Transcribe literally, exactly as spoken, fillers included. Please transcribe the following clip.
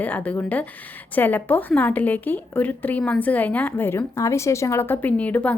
അതുകൊണ്ട് ചിലപ്പോൾ നാട്ടിലേക്ക് ഒരു ത്രീ മന്ത്സ് കഴിഞ്ഞാൽ വരും. ആ വിശേഷങ്ങളൊക്കെ പിന്നീട്.